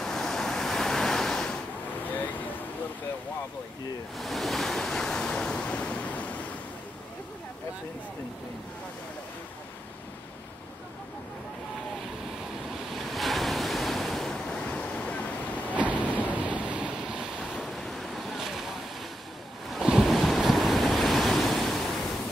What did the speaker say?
Yeah, he's a little bit wobbly. Yeah. That's instinct.